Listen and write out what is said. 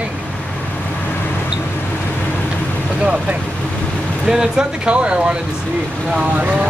Look at all pink. Yeah, that's not the color I wanted to see. No.